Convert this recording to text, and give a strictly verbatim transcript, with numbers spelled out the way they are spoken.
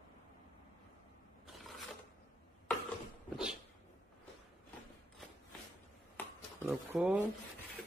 그렇지. 그렇고.